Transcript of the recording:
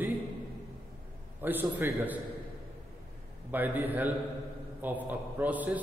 The oesophagus by the help of a process.